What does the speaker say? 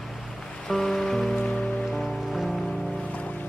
(no speech)